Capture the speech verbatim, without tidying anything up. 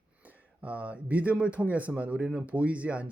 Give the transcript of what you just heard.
아, 믿음을 통해서만 우리는 보이지 않.